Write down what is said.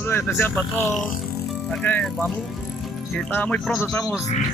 Saludo especial para todos acá en Bambú. Y está muy pronto estamos.